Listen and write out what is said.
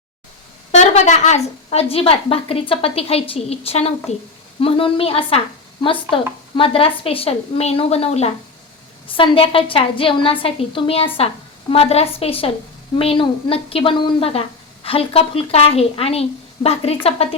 तर बघा, आज अजिबात भाकरी चपाती खायची इच्छा नव्हती, म्हणून मी असा मस्त मद्रास स्पेशल मेनू बनवला. संध्याकाळच्या जेवणासाठी तुम्ही असा मद्रास स्पेशल मेनू नक्की बनवून बघा. हलका फुलका आहे आणि भाकरी चपाती.